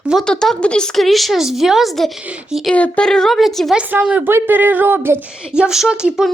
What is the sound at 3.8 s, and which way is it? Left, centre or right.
Speech, right.